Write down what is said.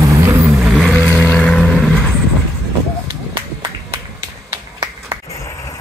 (no speech)